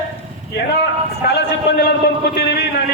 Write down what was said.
ಏನೋ ಸ್ಕಾಲರ್ಶಿಪ್ ಬಂದಿಲ್ಲ ಅಂತ ಬಂದು ಕೂತಿದೀವಿ. ನಾನು.